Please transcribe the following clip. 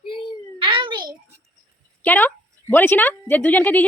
আমি। কেন বলেছি না যে দুজনকে দিয়েছি।